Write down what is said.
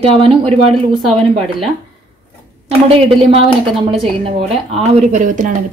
ആവാനും ഒരുപാട് ലൂസാവാനും പാടില്ല. നമ്മുടെ ഇഡലി മാവിനൊക്കെ നമ്മൾ ചെയ്യുന്ന പോലെ ആ ഒരു പരുവത്തിലാണ്.